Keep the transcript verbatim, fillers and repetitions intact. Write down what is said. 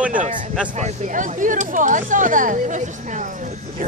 One knows. That's fine. That was beautiful. I saw that.